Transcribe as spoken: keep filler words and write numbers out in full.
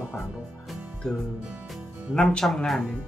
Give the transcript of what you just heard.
Khoảng độ từ năm trăm ngàn đến.